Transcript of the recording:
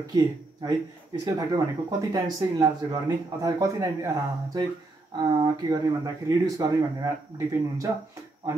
के है। Scale factor भनेको कति टाइम्स चाहिँ इन्लार्ज गर्ने अथवा कति टाइम चाहिँ के गर्ने भन्दाखेरि रिड्युस गर्ने भन्नेमा डिपेन्ड हुन्छ। अनि।